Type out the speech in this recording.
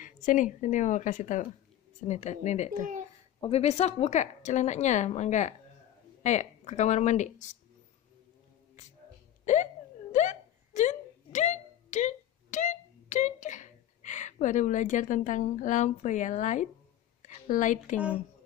Sini, sini mau kasih tahu. Sini tuh, nih dek tuh. Mau pipis sok, buka celananya, mangga. Ayo ke kamar mandi. Baru belajar tentang lampu ya, lighting.